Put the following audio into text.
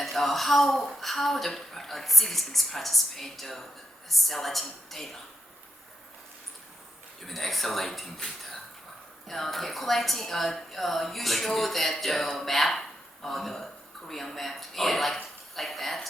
How the citizens participate the selecting data? You mean accelerating data? Yeah, collecting. You show Collecting data, that map, the Korean map, yeah, Oh, yeah. like that.